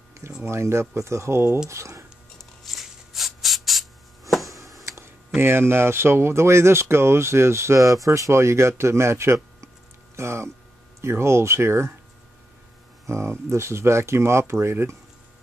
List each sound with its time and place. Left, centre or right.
0.4 s speech: right
2.3 s a sound: centre
5.4 s speech: right
13.0 s speech: right